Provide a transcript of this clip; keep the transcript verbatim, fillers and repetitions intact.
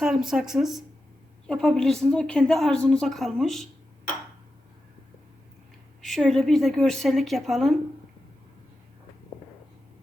Sarımsaksız yapabilirsiniz. O kendi arzunuza kalmış. Şöyle bir de görsellik yapalım.